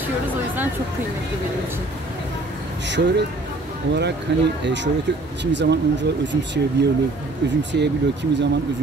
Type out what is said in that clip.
Yaşıyoruz. O yüzden çok kıymetli benim için. Şöhret olarak hani şöhreti kimi zaman oyuncular özümseyebiliyor, kimi zaman.